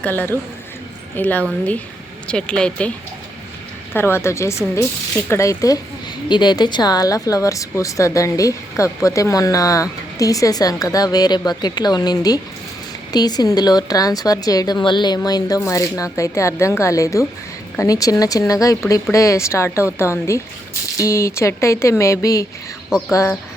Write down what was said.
Colour ఇలా ఉంది చెట్లు అయితే. తర్వాత వచ్చేసింది ఇక్కడైతే ఇదైతే చాలా ఫ్లవర్స్ పూస్తుందండి. కాకపోతే మొన్న తీసేసాం కదా, వేరే బకెట్లో ఉన్నింది, తీసి ఇందులో ట్రాన్స్ఫర్ చేయడం వల్ల ఏమైందో మరి నాకైతే అర్థం కాలేదు. కానీ చిన్న చిన్నగా ఇప్పుడిప్పుడే స్టార్ట్ అవుతూ ఉంది. ఈ చెట్టు అయితే మేబీ ఒక